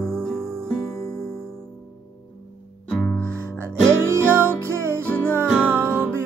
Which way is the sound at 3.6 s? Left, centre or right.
Right.